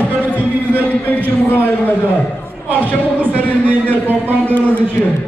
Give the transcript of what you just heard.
Mitingimize gitmek için buradan ayrılacağız. Akşamın bu serinliğinde toplandığınız için.